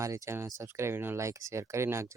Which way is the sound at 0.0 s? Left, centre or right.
Right.